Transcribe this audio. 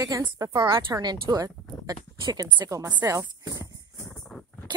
Chickens before I turn into a chicken sickle myself.